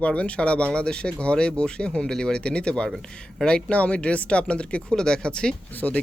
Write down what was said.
পারবেন, সারা বাংলাদেশে ঘরে বসে হোম ডেলিভারিতে নিতে পারবেন। রাইট now আমি ড্রেসটা আপনাদেরকে খুলে দেখাচ্ছি। সো।